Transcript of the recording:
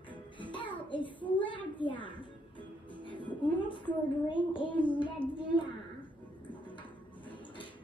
L is for Latvia. Next we're doing is Latvia.